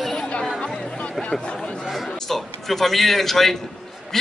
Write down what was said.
Für Familie entscheiden.